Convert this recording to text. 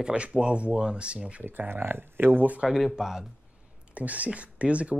Aquelas porra voando assim. Eu falei, caralho, eu vou ficar gripado. Tenho certeza que eu